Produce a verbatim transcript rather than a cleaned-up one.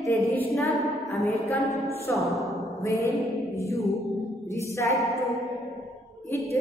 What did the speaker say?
Traditional American song when you recite to it.